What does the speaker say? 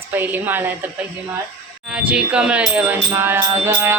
पहिली माळ आहे तर पहिली माळ. माझी कमळे वनमाळा गळा.